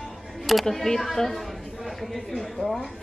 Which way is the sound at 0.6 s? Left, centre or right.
Centre.